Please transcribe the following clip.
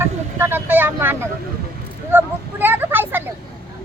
ముక్కుతోటి వస్తాయి అమ్మ అన్నది. ఇగో బుక్కు లేదు, పైసలు లేవు.